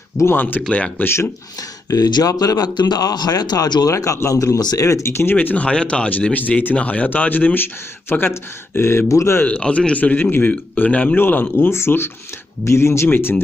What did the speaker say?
Bu mantıkla yaklaşın. Cevaplara baktığımda A hayat ağacı olarak adlandırılması. Evet, ikinci metin hayat ağacı demiş. Zeytine hayat ağacı demiş. Fakat burada az önce söylediğim gibi önemli olan unsur birinci metindir.